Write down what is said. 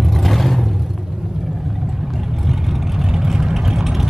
(no speech)